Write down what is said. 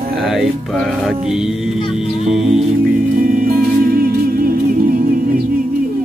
Ay pag-ibig.